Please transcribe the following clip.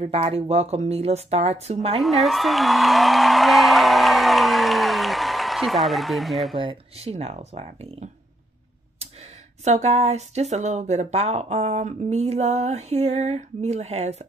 Everybody, welcome Meela Star to my nursery. Yay! She's already been here, but she knows what I mean. So guys, just a little bit about Meela here. Meela has